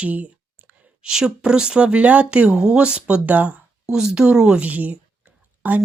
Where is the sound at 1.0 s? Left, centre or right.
Centre; by 3.6 s right.